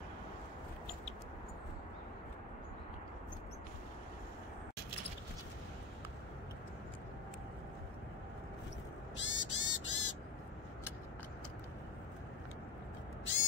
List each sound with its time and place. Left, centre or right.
9.1 s owl: left
13.2 s crow: left